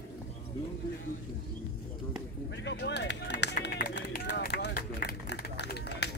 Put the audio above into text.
Doing good defense, we struggle.